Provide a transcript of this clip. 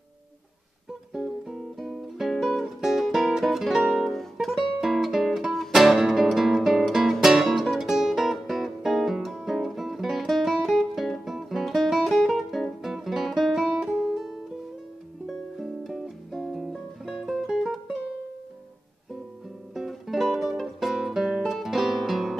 (no speech)